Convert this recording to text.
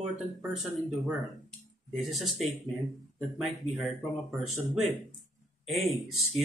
Important person in the world. This is a statement that might be heard from a person with A.